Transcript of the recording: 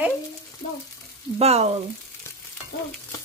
Bowl. Bowl.